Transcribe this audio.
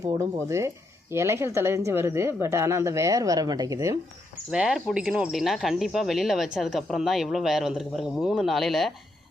போடும்போது இலைகள் தழைஞ்சு வருது. பட் ஆனால் அந்த வேர் வர மாட்டேங்குது. வேர் பிடிக்கணும் அப்படின்னா கண்டிப்பாக வெளியில் வச்சதுக்கப்புறம் தான் எவ்வளோ வேர் வந்திருக்கு பாருங்கள். 3 நாளையில்.